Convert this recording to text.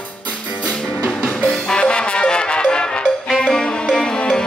(no speech)